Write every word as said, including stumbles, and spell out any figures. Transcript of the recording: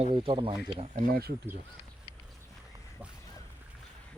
പോയി തുറന്നു കാണിച്ചു തരാം. എന്നെ ഷൂട്ട് ചെയ്തോ.